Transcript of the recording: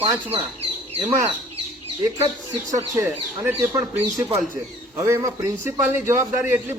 5માં એમાં એક જ શિક્ષક છે અને તે પણ પ્રિન્સિપાલ છે. હવે એમાં પ્રિન્સિપાલની જવાબદારી એટલી.